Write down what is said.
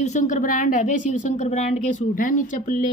Shivshankar brand है बे, Shivshankar brand के suit है, नीचे पल्ले।